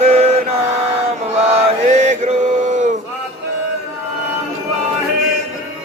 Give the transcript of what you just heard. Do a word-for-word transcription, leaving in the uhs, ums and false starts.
Satnam Waheguru. Satnam Waheguru.